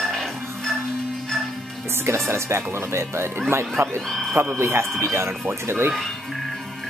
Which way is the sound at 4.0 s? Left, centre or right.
Centre.